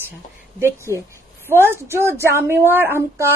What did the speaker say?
देखिए फर्स्ट जो जामेवार हम।